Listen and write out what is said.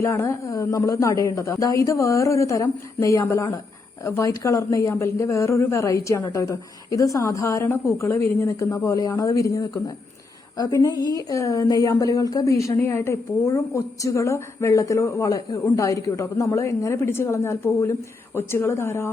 നമ്മൾ നടേണ്ടത്. ഇത് വേറൊരു തരം നെയ്യാമ്പലാണ്. വൈറ്റ് കളർ നെയ്യാമ്പലിന്റെ വേറൊരു വെറൈറ്റിയാണ് കേട്ടോ ഇത്. ഇത് സാധാരണ പൂക്കൾ വിരിഞ്ഞു നിൽക്കുന്ന പോലെയാണ് അത് വിരിഞ്ഞു നിൽക്കുന്നത്. പിന്നെ ഈ നെയ്യാമ്പലുകൾക്ക് ഭീഷണിയായിട്ട് എപ്പോഴും ഒച്ചുകൾ വെള്ളത്തിൽ ഉണ്ടായിരിക്കും കേട്ടോ. അപ്പം നമ്മൾ എങ്ങനെ പിടിച്ചു കളഞ്ഞാൽ പോലും ഒച്ചുകൾ ധാരാളം.